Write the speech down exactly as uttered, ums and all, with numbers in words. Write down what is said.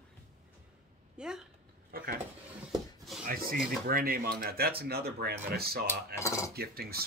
Yeah. Okay. I see the brand name on that. That's another brand that I saw at the gifting.